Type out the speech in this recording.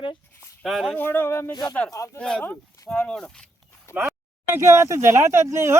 તારે. સારું હડો, હવે અમે જતા રહો. સારું હડો. મારે કે વાત જલાતા જ નહીં હો.